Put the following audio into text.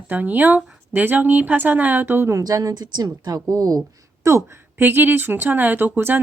봤더니요. 내정이 파산하여도 농자는 듣지 못하고 또 백일이 중천하여도 고자는